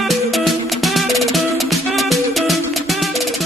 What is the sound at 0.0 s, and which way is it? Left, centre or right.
Music, centre.